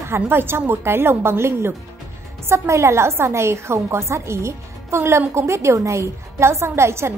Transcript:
Hắn vào trong một cái lồng bằng linh lực. Rất may là lão già này không có sát ý. Vương Lâm cũng biết điều này, lão giăng đại trận.